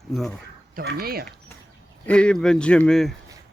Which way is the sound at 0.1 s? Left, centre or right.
Centre.